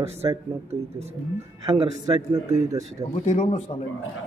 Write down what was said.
Strike no twi de, hunger strike no twi da sida. Abo twi rokno salai.